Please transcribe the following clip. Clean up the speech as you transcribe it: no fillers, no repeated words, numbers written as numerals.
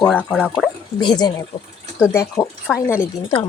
কড়া কড়া করে ভেজে নেব। তো দেখো ফাইনালি কিন্তু।